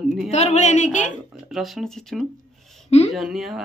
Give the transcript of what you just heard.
ତୋର ଭଳିଆ ନାଇଁ କି? ରସୁଣ ଛେଚୁନୁ, ଜହ୍ନି।